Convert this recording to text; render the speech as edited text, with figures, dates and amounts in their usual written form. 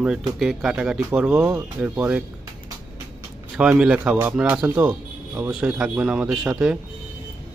আমরা একটু কেক কাটাকাটি করব, এরপরে সবাই মিলে খাবো। আপনারা আছেন তো? অবশ্যই থাকবেন আমাদের সাথে।